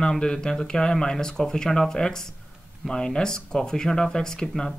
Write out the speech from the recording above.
नाम दे देते हैं। तो क्या है, minus coefficient of x minus coefficient of x कितना?